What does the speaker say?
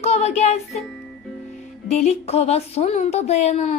Kova gelsin. Delik kova sonunda dayanamamış.